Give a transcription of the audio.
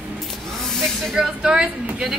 Fix your girl's doors and you get a